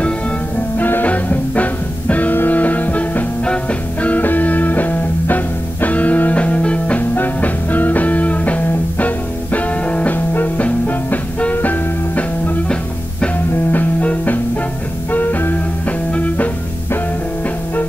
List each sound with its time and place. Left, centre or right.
0.7 s music: left
1.0 s music: left
10.1 s music: left
13.7 s music: left